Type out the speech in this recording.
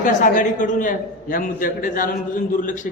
विकास आघाडीकडून या मुद्द्याकडे जाणून बुजून दुर्लक्ष.